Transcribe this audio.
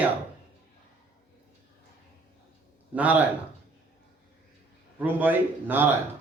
ಯಾರು? ನಾರಾಯಣ, ರೂಮ್ ಬಾಯ್ ನಾರಾಯಣ.